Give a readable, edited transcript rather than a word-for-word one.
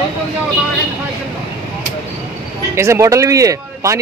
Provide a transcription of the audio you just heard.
इसमें बोतल भी है पानी।